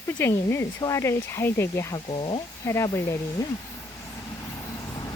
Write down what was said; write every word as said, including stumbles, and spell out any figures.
푸쟁이는 소화를 잘 되게 하고 혈압을 내리며.